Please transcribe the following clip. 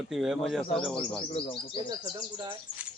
ते म्हणजे असं डबल भाग. तिकडे जाऊ.